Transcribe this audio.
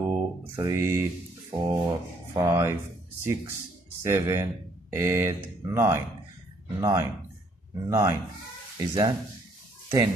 2 3 4 5 6 7 8 9 9 9. إذا 10.